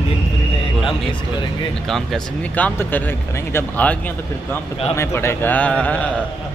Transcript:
नींद पूरी नहीं, काम कैसे करेंगे? काम कैसे नहीं, काम तो करेंगे, जब आ गए तो फिर काम तो करना ही पड़ेगा।